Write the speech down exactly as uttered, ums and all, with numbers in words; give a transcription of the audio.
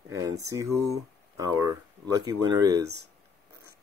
and see who our lucky winner is.